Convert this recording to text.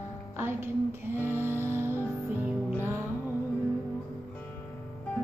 I can care for you now.